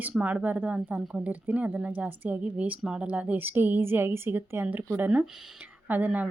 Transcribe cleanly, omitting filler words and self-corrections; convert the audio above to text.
Waste ಮಾಡಬಾರ್ದು ಅಂತ ಅಂದ್ಕೊಂಡಿರ್ತೀನಿ. ಅದನ್ನು ಜಾಸ್ತಿಯಾಗಿ ವೇಸ್ಟ್ ಮಾಡಲ್ಲ. ಅದು ಎಷ್ಟೇ ಈಸಿಯಾಗಿ ಸಿಗುತ್ತೆ ಅಂದರೂ ಕೂಡ ಅದನ್ನು.